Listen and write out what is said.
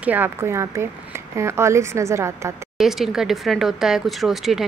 कि आपको यहाँ पे ऑलिव्स नज़र आता है। टेस्ट इनका डिफरेंट होता है, कुछ रोस्टेड हैं।